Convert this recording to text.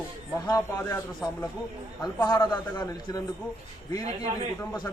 మహాపాదయాత్ర స్వాములకు అల్పాహారదాతగా నిలిచినందుకు వీరికి వీరి కుటుంబ.